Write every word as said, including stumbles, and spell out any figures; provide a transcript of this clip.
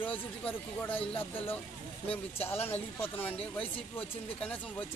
రోజు వరకు కూడా ఇల్లు అద్దెలో మేము చాలా నలిగిపోతున్నామండి. వైసీపీ వచ్చింది, కనీసం వచ్చి.